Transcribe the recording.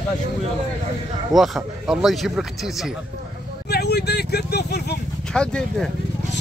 واخا الله يجيب لك التيسير. معويده يكدوا في الفم. شحال داير؟